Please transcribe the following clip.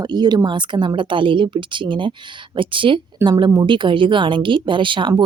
ഈ ഒരു മാസ്ക് നമ്മുടെ തലയിൽ പിടിച്ചിങ്ങനെ വെച്ച് നമ്മൾ മുടി കഴുകുകയാണെങ്കിൽ വേറെ ഷാമ്പു.